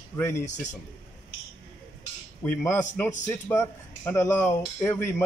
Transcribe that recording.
rainy season. We must not sit back and allow every